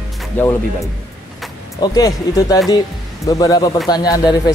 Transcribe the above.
Jauh lebih baik. Oke, itu tadi beberapa pertanyaan dari.